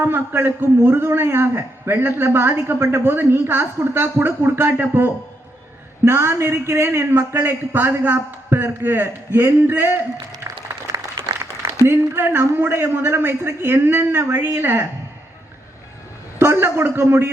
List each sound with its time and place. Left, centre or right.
0.0 s a man's voice: right
10.4 s applause: right
11.9 s a man's voice: right
16.4 s a man's voice: right